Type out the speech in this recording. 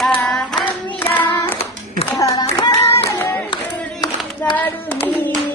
축하합니다. 사랑하는 우리 나름이.